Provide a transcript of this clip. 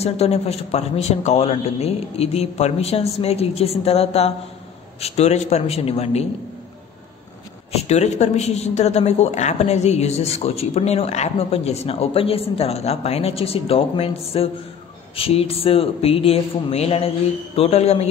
తోనే first permission కావాలంటుంది. ఇది permissions మీద క్లిక్ చేసిన తర్వాత స్టోరేజ్ పర్మిషన్ ఇవ్వండి. స్టోరేజ్ పర్మిషన్ ఇచ్చిన తర్వాత మీకు యాప్ అనేది యూజ్ చేసుకోవచ్చు. ఇప్పుడు నేను యాప్ని ఓపెన్ చేసిన తర్వాత పైన వచ్చేసి documents, sheets, PDF, mail అనేది టోటల్గా మీకు.